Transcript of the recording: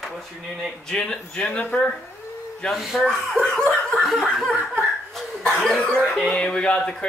What's your new name? Juniper? Juniper? Juniper, and we got the